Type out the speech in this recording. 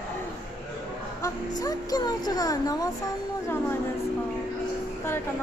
あ、さっきの人だ。名和さんのじゃないですか。誰かな。